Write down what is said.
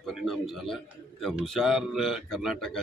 परिणाम झाला. त्या हुशार कर्नाटका.